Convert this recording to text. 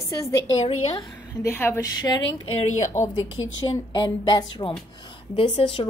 This is the area. They have a sharing area of the kitchen and bathroom. This is